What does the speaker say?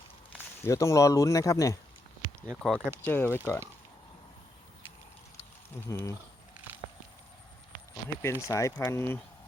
เดี๋ยวต้องรอลุ้นนะครับเนี่ย เดี๋ยวขอ capture ไว้ก่อน ขอให้เป็นสายพันธุ์